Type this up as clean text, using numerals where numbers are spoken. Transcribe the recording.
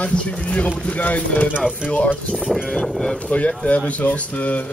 Aangezien we hier op het terrein nou, veel artistieke projecten hebben, zoals de